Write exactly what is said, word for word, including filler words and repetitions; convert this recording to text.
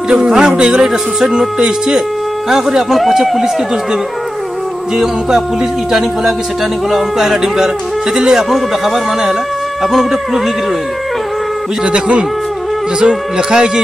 ଏଇଟା କାଣା ଗୋଟେ ହେଇଗଲା, ଏଇଟା ସୁସାଇଡ୍ ନୋଟ୍ଟେ ଆସିଛେ। କାଣା କରି ଆପଣ ପଛେ ପୁଲିସକେ ଦୋଷ ଦେବେ ଯେ ଅମକା ପୁଲିସ ଇଟା ନି କଲା କି ସେଟା ନି କଲା, ଅମକା ହେଲା ଢିମକା ହେଲା। ସେଥିର୍ଲାଗି ଆପଣଙ୍କୁ ଡକାବାର ମାନେ ହେଲା ଆପଣ ଗୋଟେ ପ୍ରୁଫ୍ ହେଇକିରି ରହିଲେ, ବୁଝିଲେ? ଦେଖୁନ୍, ଯେ ସବୁ ଲେଖା ହେଇଛି।